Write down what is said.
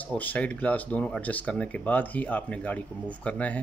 और side glass दोनों adjust करने के बाद ही आपने गाड़ी को मूव करना है।